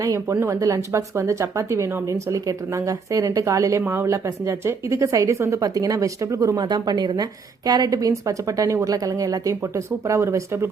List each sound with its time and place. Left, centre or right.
0.0 s a woman's voice: right
4.1 s a woman's voice: right
6.6 s speech: right
7.7 s a woman's voice: right